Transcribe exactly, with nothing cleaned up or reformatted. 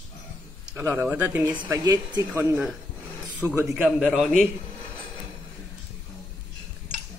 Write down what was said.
Allora, guardate i miei spaghetti con sugo di gamberoni.